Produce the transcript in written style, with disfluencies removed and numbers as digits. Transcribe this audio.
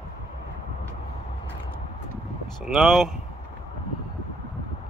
So now